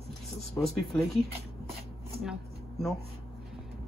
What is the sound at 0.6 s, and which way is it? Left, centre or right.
Speech, centre.